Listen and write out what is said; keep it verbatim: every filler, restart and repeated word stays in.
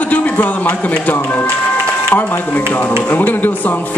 The Doobie Brother, Michael McDonald, our Michael McDonald, and we're gonna do a song.